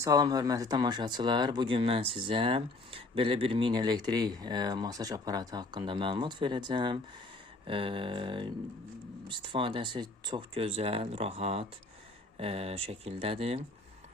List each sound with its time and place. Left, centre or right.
0.0 s speech: centre